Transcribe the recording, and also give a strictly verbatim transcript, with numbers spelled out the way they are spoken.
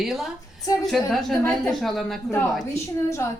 Ще Це ви е, навіть не давайте- лежала на кроваті. Да, ви ще не лежали.